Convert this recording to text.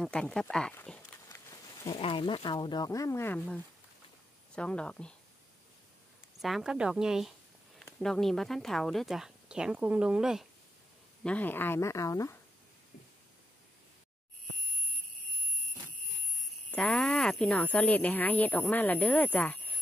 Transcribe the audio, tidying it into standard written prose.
กันกับอ้าย ให้อ้ายมาเอาดอกงามๆ เบิ่ง สองดอกนี่ สามกับดอกใหญ่ ดอกนี้บ่ทันเฒ่าเด้อจ้ะ แข็งคงดงเลย นะ ให้อ้ายมาเอาเนาะ จ้า พี่น้อง สาวเล็กได้หาเห็ดออกมาละเด้อจ้ะ